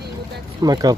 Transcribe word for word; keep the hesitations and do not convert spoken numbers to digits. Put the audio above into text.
На.